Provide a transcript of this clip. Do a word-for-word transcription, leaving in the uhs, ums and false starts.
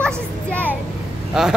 Flash is dead. Uh,